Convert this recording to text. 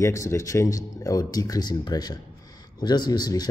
Reacts to the change or decrease in pressure. We just use Le.